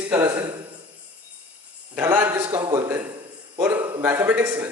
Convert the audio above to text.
इस तरह से ढलान जिसको हम बोलते हैं। और मैथमेटिक्स में।